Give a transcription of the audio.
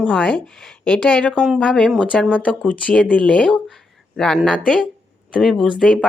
হয়। এটা এরকমভাবে মোচার মতো কুচিয়ে দিলেও রান্নাতে তুমি বুঝতেই।